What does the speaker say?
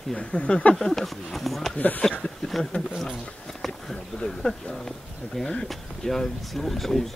Again? Yeah, slow.